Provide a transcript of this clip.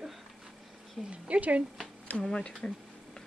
Your turn. Oh, my turn.